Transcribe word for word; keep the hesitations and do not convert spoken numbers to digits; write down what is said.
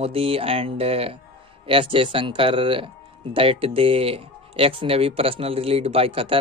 Modi and S Jaishankar that the ex Navy personnel released by Qatar.